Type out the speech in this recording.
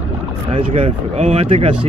I just gotta. Oh, I think I see.